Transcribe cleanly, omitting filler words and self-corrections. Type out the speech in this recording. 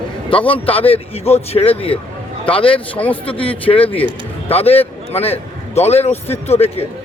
তখন তাদের ইগো ছেড়ে দিয়ে, তাদের সমস্ত কিছু ছেড়ে দিয়ে, তাদের মানে দলের অস্তিত্ব রেখে।